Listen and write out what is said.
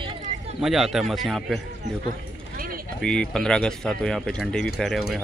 मज़ा आता है मस्त यहाँ पे। देखो अभी 15 अगस्त था तो यहाँ पे झंडे भी फहरे हुए हैं।